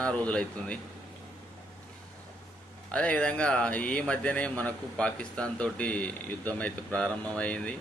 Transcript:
రోజులవుతుంది. అదేవిధంగా ఈ మధ్యనే మనకు పాకిస్తాన్ తోటి యుద్ధం అయితే ప్రారంభమైంది.